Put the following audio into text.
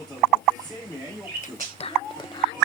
Sevmeyen yoktur.